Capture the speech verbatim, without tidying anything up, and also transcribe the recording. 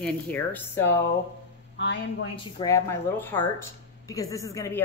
in here. So I am going to grab my little heart because this is gonna be a